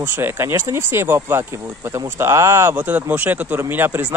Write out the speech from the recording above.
Моше. Конечно, не все его оплакивают, потому что, вот этот Моше, который меня признал,